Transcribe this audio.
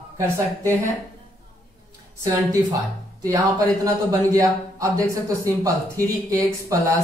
कर सकते हैं 75। तो यहाँ पर इतना तो बन गया। अब देख सकते हो simple 3x plus।